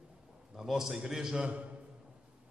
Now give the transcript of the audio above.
Na nossa igreja.